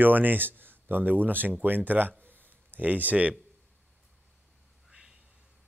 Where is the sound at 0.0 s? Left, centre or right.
Right.